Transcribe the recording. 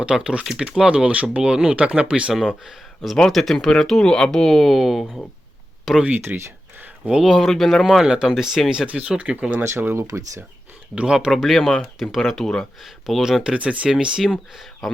Отак трошки підкладували, щоб було, ну, так написано: збавте температуру або провітріть. Волога вроде нормальна, там десь 70%, коли почали лупитися. Друга проблема — температура. Положено 37,7, а в